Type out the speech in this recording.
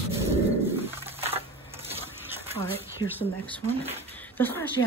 All right, here's the next one. This one actually